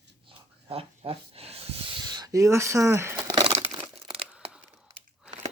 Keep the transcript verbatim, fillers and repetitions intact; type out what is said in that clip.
이것은.